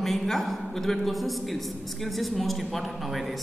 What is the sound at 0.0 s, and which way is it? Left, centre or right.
Speech, centre.